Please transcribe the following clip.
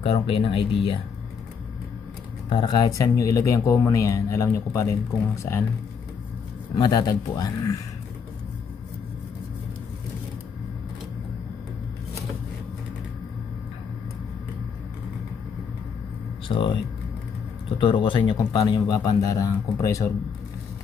Magkaroon kayo ng idea. Para kahit saan nyo ilagay ang common na yan, alam nyo ko pa rin kung saan matatagpuan. So, tuturo ko sa inyo kung paano nyo mapapandar ang compressor.